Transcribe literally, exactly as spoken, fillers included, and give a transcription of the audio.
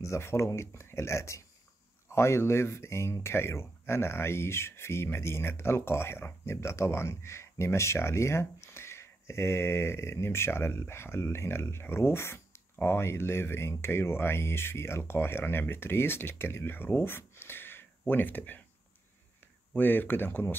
The following، الآتي. I live in Cairo، أنا أعيش في مدينة القاهرة. نبدأ طبعا نمشي عليها، آه نمشي على هنا الحروف. I live in Cairo، أعيش في القاهرة. نعمل trace للحروف ونكتبها، وبكده نكون.